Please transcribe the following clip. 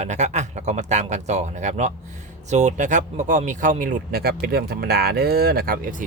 นะครับอ่ะเราก็มาตามกันต่อนะครับเนาะ สูตรนะครับมันก็มีเข้ามีหลุดนะครับเป็นเรื่องธรรมดาเด้อนะครับ FC.